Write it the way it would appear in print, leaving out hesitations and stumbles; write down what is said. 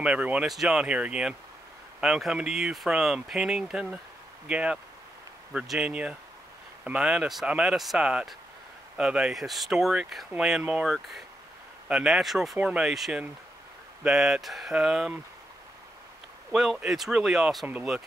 Everyone, it's John here again. I am coming to you from Pennington Gap, Virginia. I'm at a site of a historic landmark, a natural formation that, well, it's really awesome to look